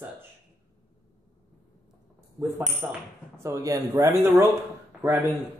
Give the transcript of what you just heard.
Such with my thumb. So again, grabbing the rope, grabbing